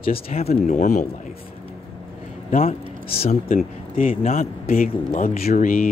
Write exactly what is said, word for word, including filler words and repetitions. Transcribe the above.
Just have a normal life. Not something, not big luxury.